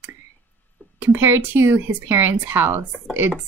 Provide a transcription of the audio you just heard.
Compared to his parents' house, it's